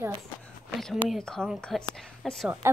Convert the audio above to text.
Stuff I can really call because I saw.